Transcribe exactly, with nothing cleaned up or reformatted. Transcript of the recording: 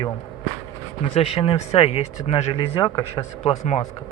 Ну, це ще не все, є одна железяка, зараз пластмаска.